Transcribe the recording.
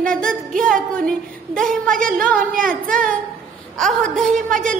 दूध घ्या कुणी, दही माझ्या लोण्याचं, अहो दही माझ्या.